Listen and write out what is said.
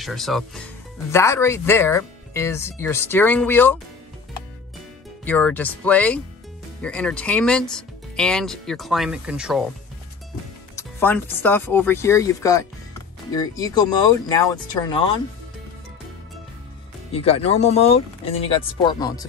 So that right there is your steering wheel, your display, your entertainment, and your climate control. Fun stuff over here. You've got your eco mode. Now it's turned on. You've got normal mode, and then you got sport mode. So